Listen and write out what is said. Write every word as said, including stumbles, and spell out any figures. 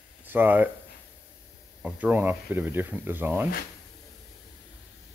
So I've drawn up a bit of a different design.